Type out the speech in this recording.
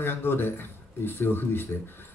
ヤンゴーで一世を風靡して。